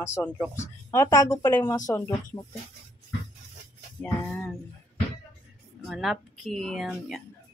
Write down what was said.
Zonrox. Nakatago pala yung mga Zonrox mo to. Yan. Mga napkin. Yan.